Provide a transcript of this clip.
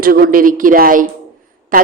கொண்டிருக்கிறாய்.